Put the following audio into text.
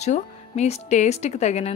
మీ టేస్ట్కి తగిన.